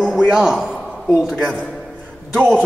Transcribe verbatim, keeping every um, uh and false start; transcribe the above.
Who we are altogether. Daughter.